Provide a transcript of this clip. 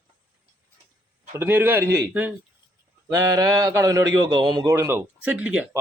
എന്നിട്ട് നീ ഒരു കാര്യം ചെയ്യ്, നേരെ കടവിന്റെ അവിടേക്ക് നോക്കാം, നമുക്ക് അവിടെ ഉണ്ടാവും. സെറ്റിലിക്ക.